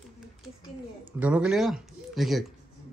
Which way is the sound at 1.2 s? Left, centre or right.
Centre.